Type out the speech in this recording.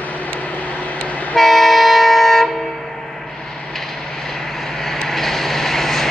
(no speech)